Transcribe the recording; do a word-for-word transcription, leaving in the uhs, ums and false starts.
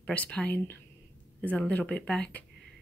Breast pain is a little bit back.